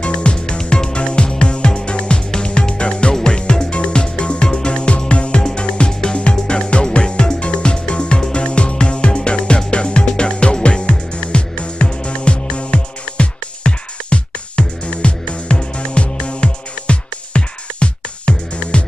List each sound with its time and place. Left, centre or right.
0.0 s music: left
0.6 s music: left
0.9 s music: left